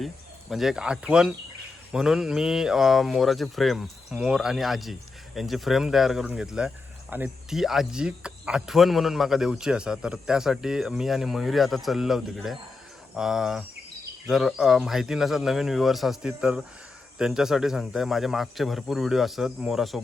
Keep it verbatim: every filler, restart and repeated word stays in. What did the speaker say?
म्हणजे एक आठवण म्हणून मी अ, मोराची फ्रेम, मोर आणि आजी यांची फ्रेम तयार करून घेतलं आहे आणि ती आजी आठवण म्हणून माका देवची असा. तर त्यासाठी मी आणि मयुरी आता चाललो तिकडे. अ, जर अ, माहिती नसत, नवीन व्ह्युअर्स असतील तर त्यांच्यासाठी सांगताय, माझे मागचे भरपूर व्हिडिओ असत मोरासोबत.